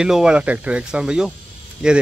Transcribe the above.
लो वाला ट्रैक्टर है किसान भाइयों, ये।